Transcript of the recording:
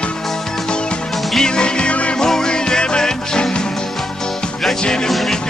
Miły, miły mój Niemenczyn, dla ciebie brzmi.